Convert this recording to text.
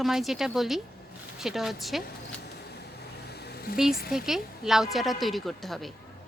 সময় যেটা বলি সেটা হচ্ছে বীজ থেকে লাউ চারা তৈরি করতে হবে।